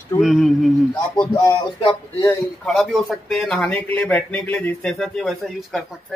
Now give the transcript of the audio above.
आपको उस पर आप ये खड़ा भी हो सकते हैं, नहाने के लिए, बैठने के लिए, जिस जैसा चाहिए वैसा यूज कर सकते हैं।